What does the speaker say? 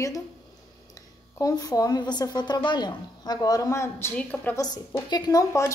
Conforme você for trabalhando. Agora, uma dica pra você. Por que que não pode